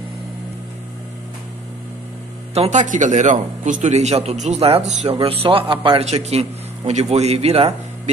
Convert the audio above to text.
Então tá aqui, galera, ó, costurei já todos os lados, agora só a parte aqui onde eu vou revirar.